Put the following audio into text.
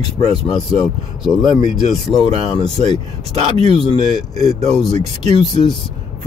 Express myself. So let me just slow down and say, stop using those excuses.